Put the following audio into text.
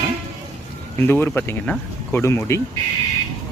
இந்த ஊர் பார்த்திங்கன்னா கொடுமுடி.